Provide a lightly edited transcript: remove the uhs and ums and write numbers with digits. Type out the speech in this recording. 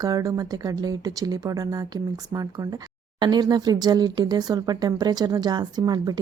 Curd ಮತ್ತು ಕಡಲೆ ಹಿಟ್ಟು, ಚಿಲ್ಲಿ ಪೌಡರ್ನ ಹಾಕಿ ಮಿಕ್ಸ್ ಮಾಡಿಕೊಂಡೆ. ಪನ್ನೀರ್ನ ಫ್ರಿಜ್ಜಲ್ಲಿ ಇಟ್ಟಿದ್ದೆ, ಸ್ವಲ್ಪ ಟೆಂಪ್ರೇಚರ್ನ ಜಾಸ್ತಿ ಮಾಡಿಬಿಟ್ಟಿದ್ದೆ.